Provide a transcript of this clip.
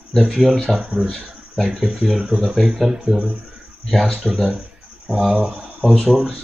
The fuels are produced, like a fuel to the vehicle, fuel, gas to the households.